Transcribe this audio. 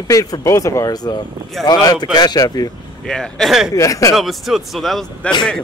Paid for both of ours though. Yeah, I have to Cash App you. Yeah. Yeah. No, but still, so that was that.